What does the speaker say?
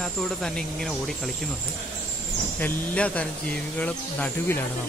അതിനകത്തൂടെ തന്നെ ഇങ്ങനെ ഓടി കളിക്കുന്നുണ്ട്. എല്ലാ തരം ജീവികളും നടുവിലാണ്.